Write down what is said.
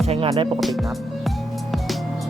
ใช้งานได้ปกตินะครับ